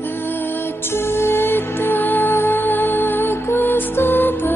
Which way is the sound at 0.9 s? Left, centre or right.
Left.